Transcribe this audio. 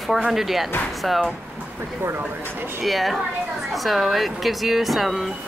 400 yen, so like $4. Yeah. So it gives you some